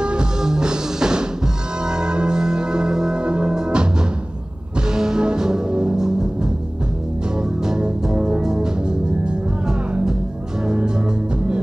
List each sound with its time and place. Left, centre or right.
0.0 s music: centre
4.9 s music: centre
7.6 s music: centre